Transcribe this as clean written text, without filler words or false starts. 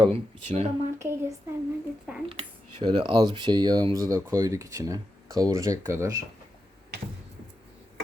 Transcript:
İçine. Baba, markayı gösterme lütfen. Şöyle az bir şey yağımızı da koyduk içine. Kavuracak kadar.